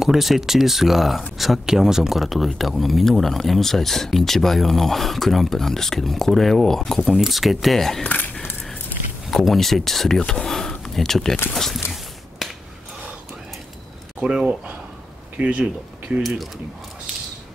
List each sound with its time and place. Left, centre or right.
0.0 s speech: centre
7.1 s speech: centre
8.1 s a sound: left
9.4 s speech: centre
12.4 s finger snapping: centre
14.2 s speech: centre
16.2 s speech: centre